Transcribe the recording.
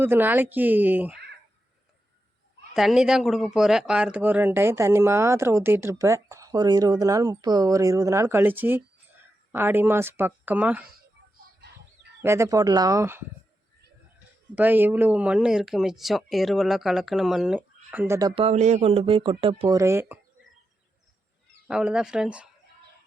20 நாளைக்கு தண்ணி தான் கொடுக்க போகிறேன். வாரத்துக்கு ஒரு 2 டைம் தண்ணி மாத்திரம் ஊற்றிட்டு இருப்பேன். ஒரு 20 நாள் 30, ஒரு 20 நாள் கழித்து ஆடி மாதம் பக்கமாக விதை போடலாம். இப்போ இவ்வளோ மண் இருக்குது மிச்சம், எருவெல்லாம் கலக்கின மண் அந்த டப்பாவிலேயே கொண்டு போய் கொட்ட போகிறேன். அவ்வளோதான் ஃப்ரெண்ட்ஸ்.